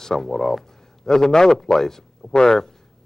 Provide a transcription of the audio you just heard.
Somewhat off. There's another place where